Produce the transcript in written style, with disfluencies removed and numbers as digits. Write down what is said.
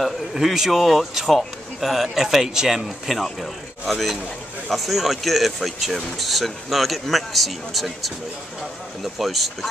Who's your top FHM pin-up girl? I mean, I think I get FHM sent. No, I get Maxim sent to me in the post.